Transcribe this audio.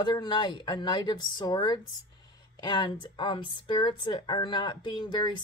Knight, a Knight of Swords, and spirits are not being very